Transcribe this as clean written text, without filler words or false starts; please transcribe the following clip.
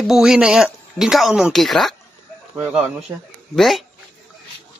Buhi na iya. Ginkaon mo ang cake rack? Kuya, kaon mo siya. Be?